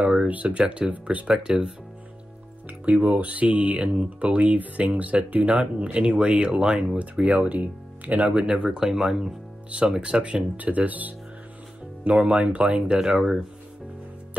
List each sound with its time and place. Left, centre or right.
0.0 s a sound: right
0.3 s speech: right
1.3 s speech: centre
2.8 s speech: right
10.6 s speech: right
12.1 s speech: right
13.0 s speech: centre